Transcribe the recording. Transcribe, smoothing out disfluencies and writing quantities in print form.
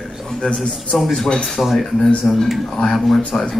There's a Zombies website, and there's I have a website as well.